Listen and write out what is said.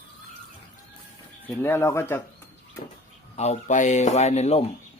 เสร็จแล้วเราก็จะเอาไปไว้ในร่ม